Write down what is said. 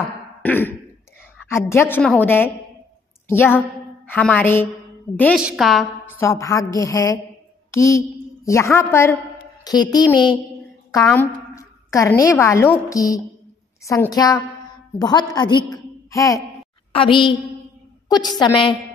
अध्यक्ष महोदय, यह हमारे देश का सौभाग्य है कि यहाँ पर खेती में काम करने वालों की संख्या बहुत अधिक है। अभी कुछ समय।